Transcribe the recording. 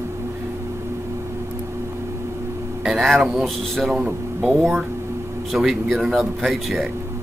And Adam wants to sit on the board so he can get another paycheck.